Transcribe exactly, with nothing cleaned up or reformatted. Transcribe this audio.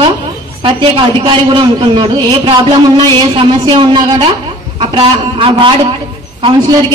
ప్రత్యేక అధికారి కూడా ఉంటున్నాడు. ఏ ప్రాబ్లం ఉన్నా, ఏ సమస్య ఉన్నా కూడా ఆ ప్రా ఆ వార్డు కౌన్సిలర్కి.